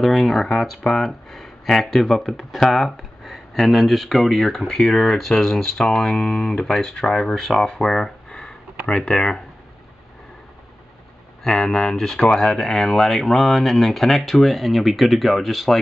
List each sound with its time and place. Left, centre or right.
0.0 s speech: centre
7.6 s speech: left
7.9 s a sound: centre
9.0 s speech: centre
11.4 s speech: centre